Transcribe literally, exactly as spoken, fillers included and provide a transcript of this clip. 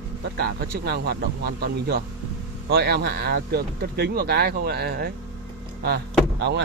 Tất cả các chức năng hoạt động hoàn toàn bình thường. Thôi em hạ cất kính vào cái không lại đấy. À, đóng này.